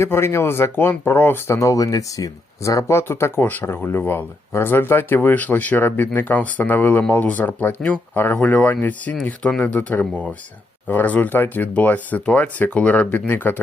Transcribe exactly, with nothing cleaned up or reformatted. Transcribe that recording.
Прийняли закон про встановлення цін. Зарплату також регулювали. В результаті вийшло, що робітникам встановили малу зарплатню, а регулювання цін ніхто не дотримувався. В результаті відбулася ситуація, коли робітник.